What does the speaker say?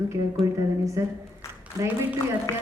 ಕೇಳ್ಕೊಳ್ತಾ ಇದ್ದೀನಿ ಸರ್. ದಯವಿಟ್ಟು ಈ.